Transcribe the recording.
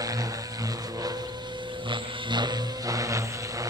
(no speech)